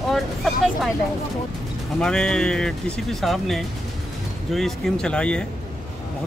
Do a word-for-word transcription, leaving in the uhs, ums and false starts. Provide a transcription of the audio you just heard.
और सबका ही फ़ायदा है इसमें। हमारे D C P साहब ने जो ये स्कीम चलाई है।